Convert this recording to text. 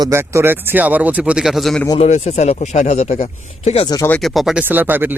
ব্যক্ত রাখছি। আবার বলছি, প্রতি কাঠা জমির মূল্য রয়েছে 4,60,000 টাকা। ঠিক আছে, সবাইকে property seller private.